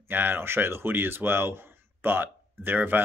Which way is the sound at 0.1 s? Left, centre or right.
Right.